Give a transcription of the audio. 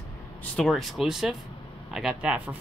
Store exclusive. I got that for